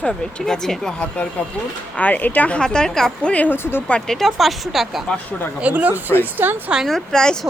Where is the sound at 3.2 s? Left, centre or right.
Left.